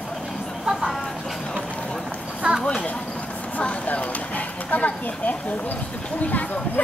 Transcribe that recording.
パパ。すごいね。そうだろうね。パパって言って。